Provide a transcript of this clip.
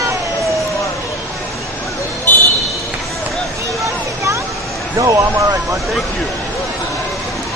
No, I'm all right, bud. Thank you.